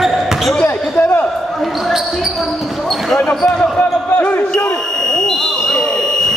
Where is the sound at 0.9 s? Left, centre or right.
Left.